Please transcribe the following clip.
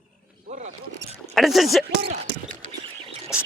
அடிச்சிச்சு.